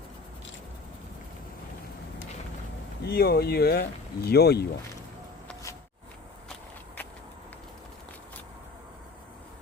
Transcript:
2호, 2호에 2호, 2호.